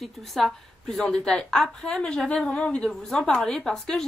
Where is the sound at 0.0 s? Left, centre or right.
Centre.